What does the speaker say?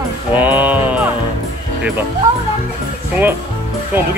와, 대박. 성아, 무게.